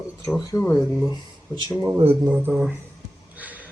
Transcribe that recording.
Трохи видно. Очима видно, так.